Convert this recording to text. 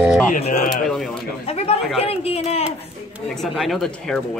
Wait, let me go. Everybody's getting DNF. Except I know the terrible way.